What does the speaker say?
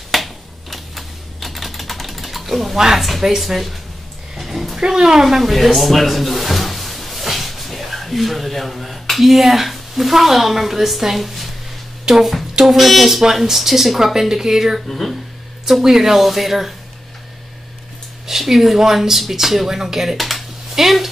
Don't know why it's the basement. Probably all remember this. Yeah, it won't let us into the... Yeah, any further down than that. Yeah, we probably all remember this thing. Dover impulse buttons, ThyssenKrupp indicator. Mm-hmm. It's a weird elevator. Should be really one, this should be two, I don't get it. And